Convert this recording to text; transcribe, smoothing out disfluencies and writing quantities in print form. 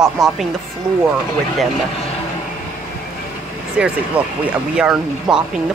Mopping the floor with them. Seriously, look, we are mopping the